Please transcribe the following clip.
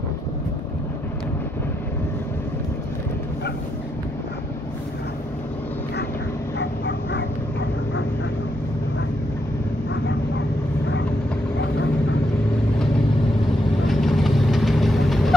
(no speech)